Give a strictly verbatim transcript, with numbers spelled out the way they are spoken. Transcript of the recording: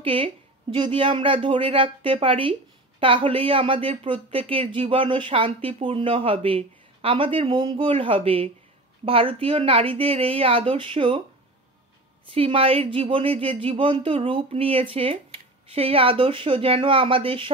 কে যদি আমরা ধরে রাখতে পারি, তাহলেই আমাদের প্রত্যেকের জীবনও শান্তিপূর্ণ হবে, আমাদের মঙ্গল হবে। ভারতীয় নারীদের এই আদর্শ শ্রীমায়ের জীবনে যে জীবন্ত রূপ নিয়েছে, সেই আদর্শ যেন আমাদের।